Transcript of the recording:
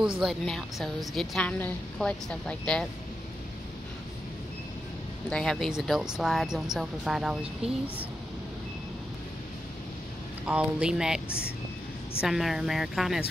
Was letting out, so it was a good time to collect stuff like that. They have these adult slides on sale for $5 a piece. All Lemax Summer Americana is